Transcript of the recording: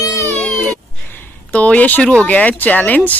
तो ये शुरू हो गया है चैलेंज।